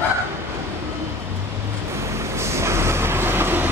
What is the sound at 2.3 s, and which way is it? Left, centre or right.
Train, right.